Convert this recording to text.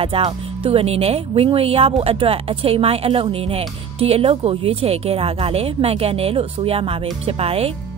ကြောင့် သူ့အနေနဲ့ ဝင်ငွေရဖို့အတွက် အချိန်ပိုင်းအလုပ်အနေနဲ့ ဒီအလုပ်ကိုရွေးချယ်ခဲ့တာကလည်း မှန်ကန်တယ်လို့ဆိုရမှာပဲဖြစ်ပါတယ်။